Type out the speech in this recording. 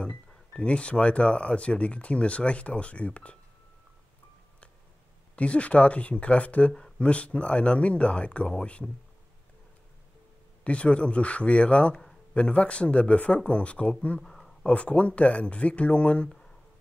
Die nichts weiter als ihr legitimes Recht ausübt. Diese staatlichen Kräfte müssten einer Minderheit gehorchen. Dies wird umso schwerer, wenn wachsende Bevölkerungsgruppen aufgrund der Entwicklungen